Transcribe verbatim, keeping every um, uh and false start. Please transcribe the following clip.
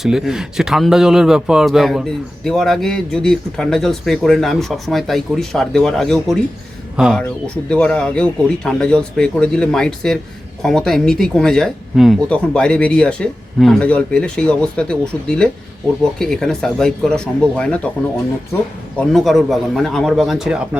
সে ঠান্ডা জলের ব্যাপার ব্যাপার হ্যাঁ, দেওয়ার আগে যদি একটু ঠান্ডা জল স্প্রে করে না, আমি সবসময় তাই করি, সার দেওয়ার আগেও করি হ্যাঁ। আর ওষুধ দেওয়ার আগেও করি। ঠান্ডা জল স্প্রে করে দিলে মাইটসের ক্ষমতা এমনিতেই কমে যায়, হুম। ও তখন বাইরে বেরিয়ে আসে ঠান্ডা জল পেলে। সেই অবস্থাতে ওষুধ দিলে ওর পক্ষে এখানে সার্ভাইভ করা সম্ভব হয় না, তখন ও অন্যত্র অন্য কারোর বাগান, মানে আমার বাগান ছেড়ে আপনার।